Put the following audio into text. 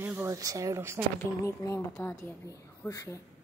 मैं बहुत सैड, उसने अभी निक नहीं बता दिया, अभी खुश है।